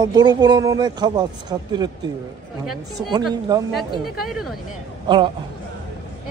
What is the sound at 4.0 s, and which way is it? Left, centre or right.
Speech, centre.